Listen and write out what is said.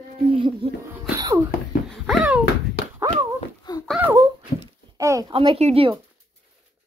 Ow! Ow! Ow! Ow! Hey, I'll make you a deal.